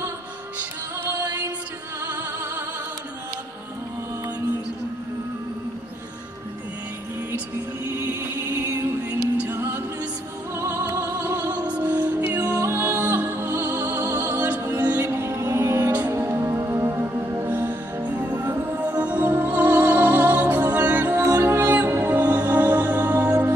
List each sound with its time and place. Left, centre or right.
0.6 s music: right
7.9 s music: right
10.5 s music: right
12.4 s music: right
15.0 s music: right
17.5 s music: right
21.2 s music: right